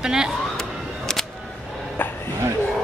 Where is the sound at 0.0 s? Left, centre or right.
Centre.